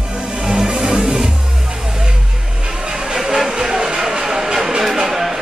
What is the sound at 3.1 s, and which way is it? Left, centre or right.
Music, centre.